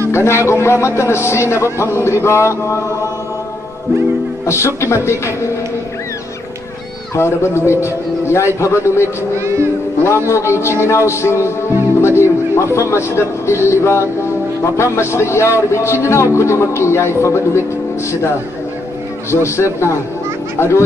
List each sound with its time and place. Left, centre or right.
0.1 s speech: left
4.5 s speech: left
7.2 s speech: left
10.0 s speech: left
19.3 s speech: left